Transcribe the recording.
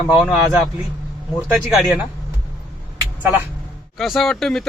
भावानो, आज आपली मुहूर्ताची गाडी आहे ना. चला, कसा वाटतो मित्र?